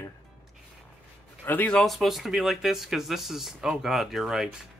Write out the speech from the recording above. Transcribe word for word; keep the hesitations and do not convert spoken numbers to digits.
Are these all supposed to be like this? Because this is... Oh god, you're right.